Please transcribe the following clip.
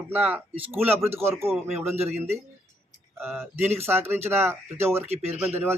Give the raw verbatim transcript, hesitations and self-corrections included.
తరపున ఈ స్కూల్ అభివృద్ధి కొరకు మేము ఇవ్వడం జరిగింది. ఆ, దీనికి సహకరించిన ప్రతి ఒక్కరికి పేరు పైన ధన్యవాదాలు.